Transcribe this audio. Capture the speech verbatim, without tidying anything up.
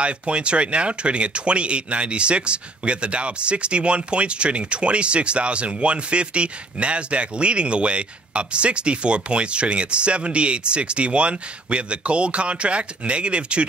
Five points right now, trading at twenty-eight ninety-six. We got the Dow up sixty-one points, trading twenty-six thousand one hundred fifty. NASDAQ leading the way, up sixty-four points, trading at seventy-eight sixty-one. We have the gold contract, negative two.